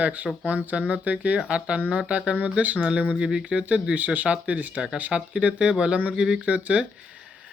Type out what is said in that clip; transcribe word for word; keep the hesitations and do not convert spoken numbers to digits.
একশো পঞ্চান্ন থেকে আটান্ন টাকার মধ্যে, সোনালী মুরগি বিক্রি হচ্ছে দুইশো সাতত্রিশ টাকা। সাতক্ষীরাতে ব্রয়লার মুরগি বিক্রি হচ্ছে।